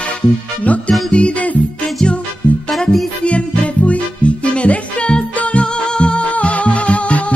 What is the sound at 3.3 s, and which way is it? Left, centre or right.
Music, left.